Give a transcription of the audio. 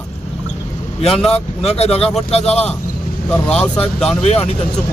यांना पुन्हा काही दगाफटका झाला तर रावसाहेब दानवे आणि त्यांचं.